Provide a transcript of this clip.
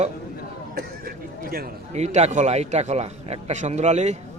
ইটা খোলা, ইটা খোলা একটা সুন্দর আলী।